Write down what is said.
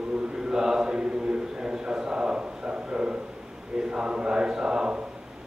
Qibla Syed Mir Hussain Shah Sahab, Doctor Ehsan Waraich Sahab.